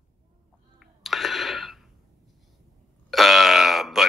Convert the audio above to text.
But